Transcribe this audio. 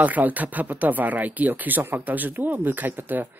Hro thaphapa ta vâ rai ki aw khizaw hmo to zydua my khaipa ta.